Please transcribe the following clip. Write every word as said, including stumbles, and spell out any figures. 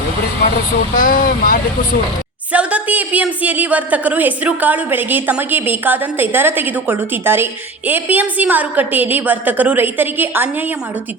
Bridge ಮಾಡ್ರೆ ಸೂಟ, ಮಾಡ್ಲಿಕ್ಕೂ suit. Savadatti ಎಪಿಎಂಸಿಯಲ್ಲಿ ವರ್ತಕರು ಹೆಸರು ಕಾಳು ಬೆಳೆಗೆ ತಮಗೆ ಬೇಕಾದಂತೆ ದರ ತೆಗೆದುಕೊಳ್ಳುತ್ತಿದ್ದಾರೆ. ಎಪಿಎಂಸಿ ಮಾರುಕಟ್ಟೆಯಲ್ಲಿ ವರ್ತಕರು ರೈತರಿಗೆ ಅನ್ಯಾಯ ಮಾಡುತ್ತಿದ್ದಾರೆ.